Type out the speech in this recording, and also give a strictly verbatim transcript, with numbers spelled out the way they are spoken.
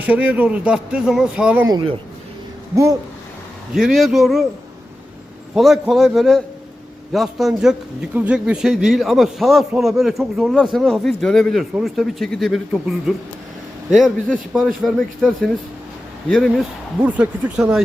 Dışarıya doğru darttığı zaman sağlam oluyor. Bu geriye doğru kolay kolay böyle yaslanacak, yıkılacak bir şey değil ama sağa sola böyle çok zorlarsanız hafif dönebilir. Sonuçta bir çeki demiri topuzudur. Eğer bize sipariş vermek isterseniz yerimiz Bursa Küçük Sanayi.